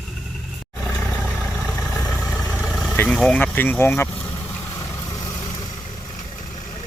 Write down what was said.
ทิ้งโค้งครับทิ้งโค้งครับ